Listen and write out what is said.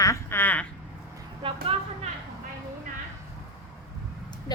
แล้วก็ขนาดของใบนี้นะ